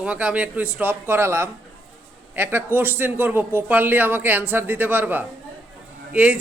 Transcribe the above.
তোমাকে আমি একটু স্টপ করালাম, একটা কোশ্চেন করব, প্রপারলি আমাকে অ্যান্সার দিতে পারবা? এই।